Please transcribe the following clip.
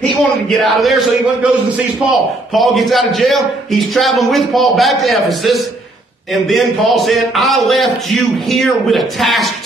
He wanted to get out of there, so he goes and sees Paul. Paul gets out of jail. He's traveling with Paul back to Ephesus. And then Paul said, I left you here with a task.